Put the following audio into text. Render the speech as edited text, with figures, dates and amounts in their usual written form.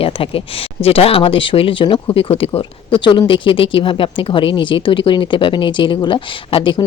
থাকে, যেটা আমাদের শরীরের জন্য খুবই ক্ষতিকর। তো চলুন দেখিয়ে দিই কীভাবে আপনি ঘরে নিজেই তৈরি করে নিতে পারবেন এই জেলিগুলো। আর দেখুন।